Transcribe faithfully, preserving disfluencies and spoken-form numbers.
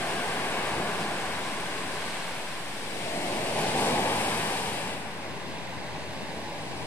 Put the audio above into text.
(no speech)